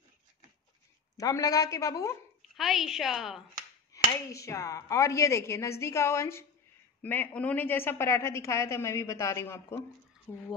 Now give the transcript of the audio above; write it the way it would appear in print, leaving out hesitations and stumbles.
दम लगा के बाबू। हाय ईशा। हाय ईशा। और ये देखिए नज़दीक आओ अंश, मैं उन्होंने जैसा पराठा दिखाया था मैं भी बता रही हूँ आपको।